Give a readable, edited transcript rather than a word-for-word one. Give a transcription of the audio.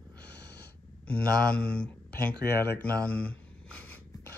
Non-pancreatic, non.